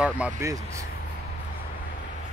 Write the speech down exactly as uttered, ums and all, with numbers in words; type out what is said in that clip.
Start my business.